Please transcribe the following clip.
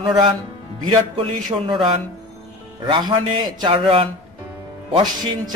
Run, Virat Kohli 0 run, Rahane 4 run, Ashwin.